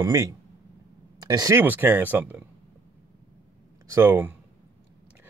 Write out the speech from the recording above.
Me. And she was carrying something. So